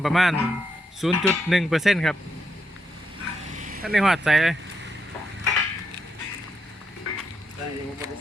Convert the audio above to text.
ประมาณ 0.1%ครับ ท่านในหอดใจเลย